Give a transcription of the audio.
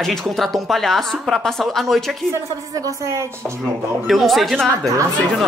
A gente contratou um palhaço pra passar a noite aqui. Você não sabe se esse negócio é de... Eu não sei de nada, eu não sei de nada.